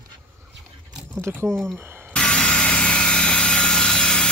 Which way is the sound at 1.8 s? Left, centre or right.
Right.